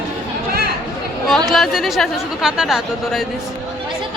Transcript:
অতলা জিনিস আছে, শুধু খাতাটা তো দৌড়াই দিছি।